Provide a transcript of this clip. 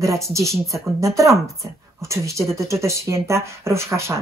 Grać 10 sekund na trąbce. Oczywiście dotyczy to święta Rosz Haszana.